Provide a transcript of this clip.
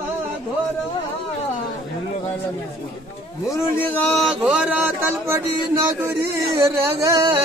मुरली का घोरा तलपटी नगरी रगे।